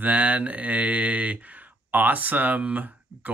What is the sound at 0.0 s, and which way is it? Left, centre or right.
Speech, right.